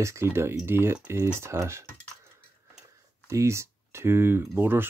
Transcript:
Basically the idea is that these two motors